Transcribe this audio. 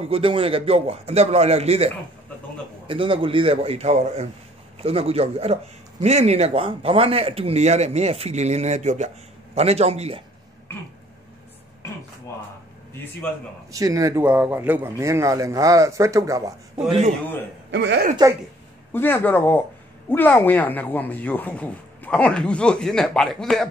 ကိုသိန်းဝင်းကပြောကွာအသက်ဘယ်လောက်လဲ40 အသက်39 39 40ပေါ့အေးထားပါတော့39ကျော်ပြီ။အဲ့တော့မင်းအနေနဲ့ကွာဘာမှနဲ့အတူနေရတဲ့မင်းရဲ့ feeling လေးနဲ့ပြောပြဘာနဲ့ကြောင်းပြီးလဲ။ ဟွာဒီစီပါစီမှာ ရှင်းနေတူပါကွာလှုပ်ပါမင်းငါလည်းငါဆွဲထုတ်တာပါဟုတ်ဒီလို ရိုးတယ်။ အဲ့ကြိုက်တယ်ဦးဇင်းကပြောတော့ဗောဦးလဝင်းကငကူကမယိုးဘူးဘာလို့လူစိုးရင်းနဲ့ပါတယ်ဦးဇင်း။